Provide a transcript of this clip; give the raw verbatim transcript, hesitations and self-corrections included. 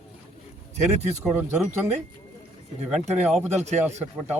చర్య తీసుకోవడం జరుగుతుంది. ఇది వెంటనే ఆపుదల చేయాల్సినటువంటి.